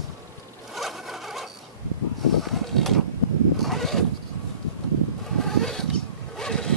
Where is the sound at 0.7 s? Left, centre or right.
Centre.